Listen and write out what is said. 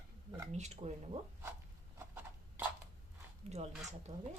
এবার মিক্সড করে নেব, জল মেশাতে হবে।